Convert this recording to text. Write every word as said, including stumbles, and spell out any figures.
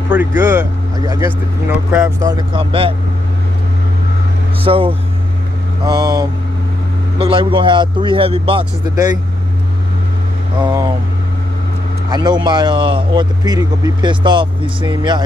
Pretty good. I, I guess, the, you know, crab's starting to come back. So, um, look like we're gonna have three heavy boxes today. Um, I know my uh, orthopedic will be pissed off if he seen me out.